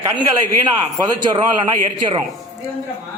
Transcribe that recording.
கண்களை வீணா புதைச்சிடுறோம், இல்லைன்னா எரிச்சிடுறோம்.